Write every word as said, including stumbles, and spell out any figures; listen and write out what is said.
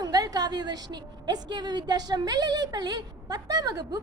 உங்கள் காவியவர்ஷினி. எஸ்கேவி வித்யாசிரம் மேல்நிலைப் பள்ளியில் பத்தாம் வகுப்பு.